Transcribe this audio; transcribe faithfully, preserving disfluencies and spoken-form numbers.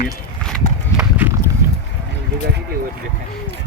બીજા કેટલી વાર દેખાય?